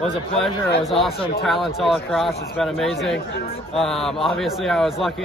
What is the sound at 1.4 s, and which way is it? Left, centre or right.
A man's voice, centre.